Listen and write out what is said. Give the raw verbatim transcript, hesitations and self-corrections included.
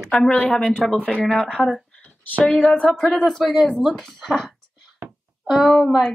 I'm really having trouble figuring out how to show you guys how pretty this wig is. Look at that. Oh my